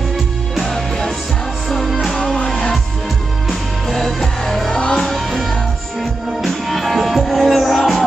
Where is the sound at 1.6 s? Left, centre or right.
Centre.